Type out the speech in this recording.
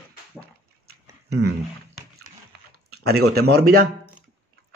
La ricotta è morbida.